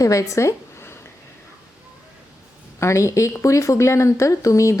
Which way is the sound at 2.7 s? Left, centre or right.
Left.